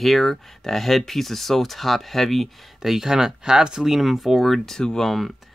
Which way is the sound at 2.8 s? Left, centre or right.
Centre.